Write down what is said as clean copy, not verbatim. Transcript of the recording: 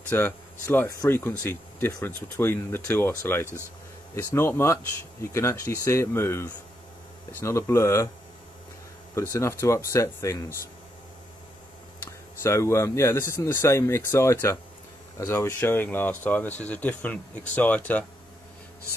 Slight frequency difference between the two oscillators. It's not much, you can actually see it move. It's not a blur, but it's enough to upset things. So yeah, this isn't the same exciter as I was showing last time. This is a different exciter.